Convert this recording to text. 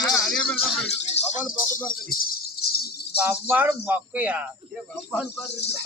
அதே மாதிரி தான் இருக்குது. வவ்வால் பொக்க மாதிரி இருக்குது. வவ்வால் மொக்கையா? ஏ, வவ்வால் மாதிரி இருக்குது.